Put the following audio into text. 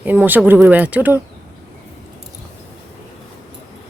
এই মশা ঘুরে ঘুরে বেড়াচ্ছে, ওঠো।